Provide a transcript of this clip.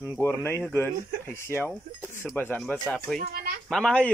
गरनै होगोन थाइसेयाव, सोरबा जानोबा जाफै। मा मा होयो?